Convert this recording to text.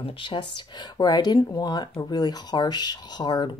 On the chest, where I didn't want a really harsh, hard